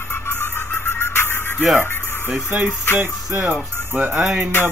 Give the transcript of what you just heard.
Yeah, they say sex sells, but I ain't never.